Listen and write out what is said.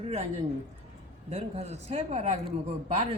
완전 너는 가서 세봐라 그러면 그 말을.